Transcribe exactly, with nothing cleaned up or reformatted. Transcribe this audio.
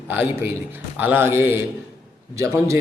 ఆగిపోయింది. అలాగే జపం చే.